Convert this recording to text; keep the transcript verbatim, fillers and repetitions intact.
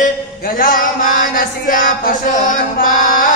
यजमानस्य पशून्वा।